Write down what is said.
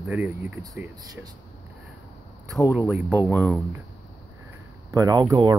Video, you can see it's just totally ballooned. But I'll go